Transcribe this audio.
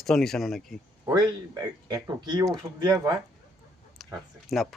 নিছে না নাকি? ওই একটু কি ওষুধ দিয়া যায় সারছে। না।